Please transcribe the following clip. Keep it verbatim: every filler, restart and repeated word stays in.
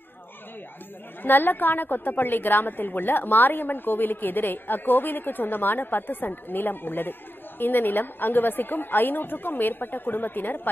நல்லக்கான கொத்தப்பள்ளி கிராமத்தில் உள்ள மாரியம்மன் கோவிலுக்கு எதிரே அக்கோவிலுக்கு சொந்தமான பத்து சென்ட் நிலம் உள்ளது. இந்த நிலம் அங்கு வசிக்கும் ஐநூற்றுக்கும் மேற்பட்ட குடும்பத்தினர்.